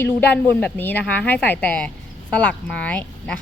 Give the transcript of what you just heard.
รูด้านบนแบบนี้นะคะ ให้ใส่แต่สลักไม้นะคะ